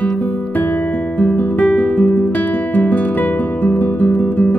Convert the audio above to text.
(no speech)